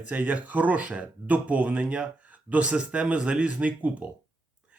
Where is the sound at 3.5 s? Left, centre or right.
Right.